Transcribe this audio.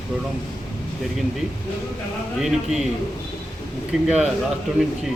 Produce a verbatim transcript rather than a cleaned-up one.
చూడడం జరిగింది. దీనికి ముఖ్యంగా రాష్ట్రం నుంచి.